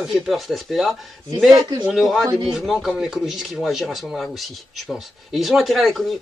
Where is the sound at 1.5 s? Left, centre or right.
Right.